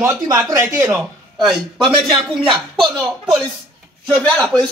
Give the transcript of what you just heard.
Moi, tu m'as prêté, non? Ayi, bɔ mɛ tí a kú mi a? Bon, non, police. Je vais à la police.